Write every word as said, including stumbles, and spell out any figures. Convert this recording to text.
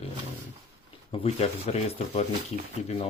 Витяг з реєстру платників єдиного.